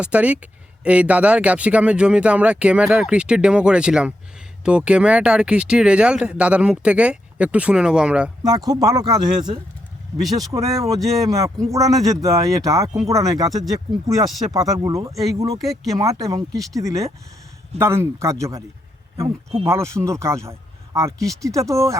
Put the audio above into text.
5 তারিখ এই দাদার ক্যাপসিকামের জমিতে আমরা কেম্যাট আর ক্রিস্টির ডেমো করেছিলাম। তো কেম্যাট আর ক্রিস্টির রেজাল্ট দাদার মুখ থেকে একটু শুনে নেবো আমরা। না, খুব ভালো কাজ হয়েছে। বিশেষ করে ও যে কুঁকড়ানে যে এটা কুঁকড়ানে গাছের যে কুঁকড়ি আসছে পাতাগুলো, এইগুলোকে কেমাট এবং কিস্তি দিলে দারুণ কার্যকারী এবং খুব ভালো সুন্দর কাজ হয়। আর কিস্তিটা তো।